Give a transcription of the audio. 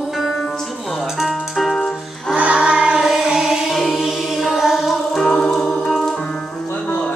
Two more. I, A, E, O, U. One more.